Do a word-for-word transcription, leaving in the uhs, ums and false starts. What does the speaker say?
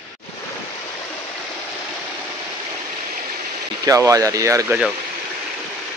क्या आवाज़ आ रही है यार, गजब।